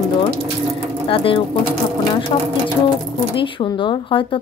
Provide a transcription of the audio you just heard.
সুন্দর, তাদের উপস্থাপনা সব কিছু খুবই সুন্দর। হয়তো।